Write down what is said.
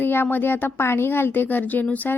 यामध्ये आता पाणी घालते गरजेनुसार.